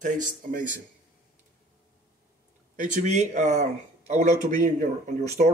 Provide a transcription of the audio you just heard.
Tastes amazing. H-E-B, I would like to be on your store.